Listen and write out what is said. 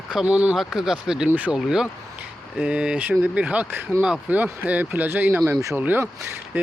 Kamunun hakkı gasp edilmiş oluyor. Şimdi bir halk ne yapıyor? Plaja inememiş oluyor.